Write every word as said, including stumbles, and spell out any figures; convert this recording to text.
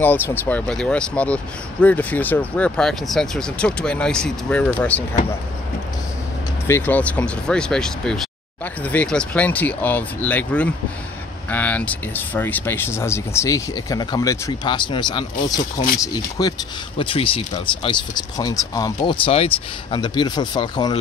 Also inspired by the R S model, rear diffuser, rear parking sensors, and tucked away nicely the rear reversing camera. The vehicle also comes with a very spacious boot. The back of the vehicle has plenty of legroom and is very spacious, as you can see. It can accommodate three passengers and also comes equipped with three seatbelts, ISOFIX points on both sides, and the beautiful Falcone.